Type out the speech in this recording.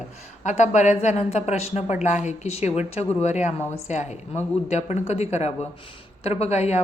आता बऱ्याच जणांचा प्रश्न पडला आहे की शेवटच्या गुरुवारी अमावस्या आहे, मग उद्यापन कधी करावं? तर बघा, या.